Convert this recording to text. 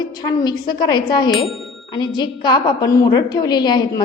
छान मिक्स करायचं आहे आणि जे काप आपण मुरत ठेवलेले आहेत.